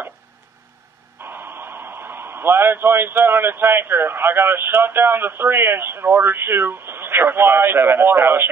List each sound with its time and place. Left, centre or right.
1.2 s speech: right